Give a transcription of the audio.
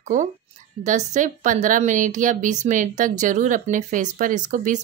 को 10 से 15 मिनट या 20 मिनट तक ज़रूर अपने फेस पर इसको 20।